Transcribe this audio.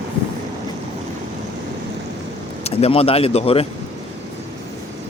Йдемо далі до гори.